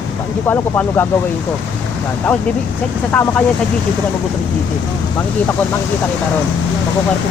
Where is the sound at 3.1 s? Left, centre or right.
Centre.